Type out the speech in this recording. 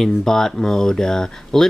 In bot mode, a little